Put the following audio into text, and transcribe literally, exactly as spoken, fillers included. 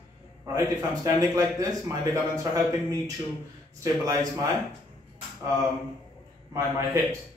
All right, if I'm standing like this, my ligaments are helping me to stabilize my, um, my, my hips.